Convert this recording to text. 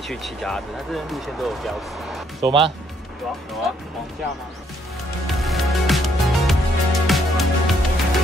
去骑脚踏车，它这边路线都有标识。走吗？走啊，走啊，往下吗？